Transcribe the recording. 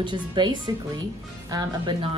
Which is basically a banana.